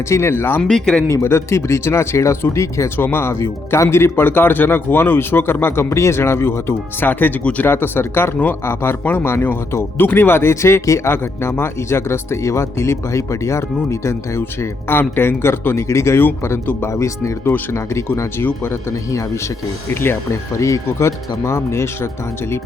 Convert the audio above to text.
ખેંચીને લાંબી ક્રેનની મદદથી બ્રિજના છેડા સુધી ખેંચવામાં આવ્યું. કામગીરી પડકારજનક હોવાનું વિશ્વકર્મા કંપનીએ જણાવ્યું હતું. સાથે જ ગુજરાત સરકારનો આભાર પણ માન્યો હતો. દુઃખની વાત એ છે કે આ ઘટનામાં ઈજાગ્રસ્ત એવા દિલીપભાઈ પઢિયારનું નિધન થયું છે. આમ ટેન્કર તો નીકળી ગયું, પરંતુ 22 નિર્દોષ નાગરિકોના જીવ પરત નહીં આવી શકે. એટલે આપણે ફરી એક વખત તમામને શ્રદ્ધાંજલિ.